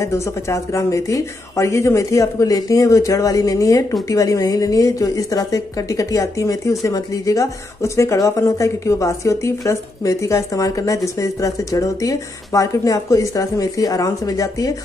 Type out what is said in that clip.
250 ग्राम मेथी। और ये जो मेथी आपको लेनी है वो जड़ वाली लेनी है, टूटी वाली नहीं लेनी है। जो इस तरह से कटी कटी आती है मेथी उसे मत लीजिएगा, उसमें कड़वापन होता है क्योंकि वो बासी होती है। फ्रेश मेथी का इस्तेमाल करना है जिसमें इस तरह से जड़ होती है। मार्केट में आपको इस तरह से मेथी आराम से मिल जाती है।